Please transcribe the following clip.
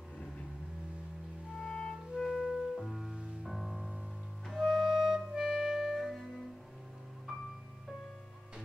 (no speech)